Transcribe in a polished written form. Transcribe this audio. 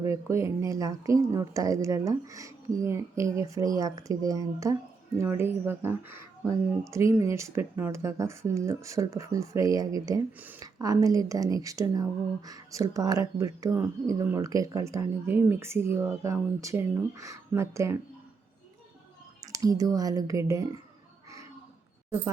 ಬೇಕು ಎಣ್ಣೆಲಿ ಹಾಕಿ ನೋಡ್ತಾ ಇದ್ರಲ್ಲ ಹೇಗೆ ಫ್ರೈ ಆಗ್ತಿದೆ ಅಂತ ನೋಡಿ. ಇವಾಗ ಒಂದು 3 ಮಿನಿಟ್ಸ್ ಬಿಟ್ಟು ನೋಡಿದಾಗ ಫುಲ್ಲು ಸ್ವಲ್ಪ ಫುಲ್ ಫ್ರೈ ಆಗಿದೆ. ಆಮೇಲಿದ್ದ ನೆಕ್ಸ್ಟು ನಾವು ಸ್ವಲ್ಪ ಆರಕ್ಕೆ ಬಿಟ್ಟು ಇದು ಮೊಳಕೆ ಕಾಳು ತಗೊಂಡಿದ್ವಿ. ಮಿಕ್ಸಿಗೆ ಇವಾಗ ಹುಣಸೆಹಣ್ಣು ಮತ್ತು ಇದು ಆಲೂಗೆಡ್ಡೆ. ಸ್ವಲ್ಪ.